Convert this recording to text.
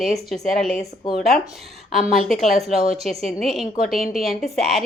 Lay's చూసారా, Lay's కూడా multi కలర్స్లో వచ్చేసింది. ఇంకోటి ఏంటి అంటే శారీ.